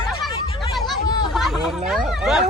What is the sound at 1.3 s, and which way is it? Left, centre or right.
Speech, centre.